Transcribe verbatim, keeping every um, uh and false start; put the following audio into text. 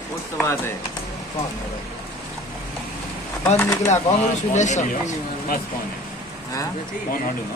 वो तो बात है। कौन बंद निकला कांग्रेचुलेशन। मस्त कौन है? हाँ? कौन?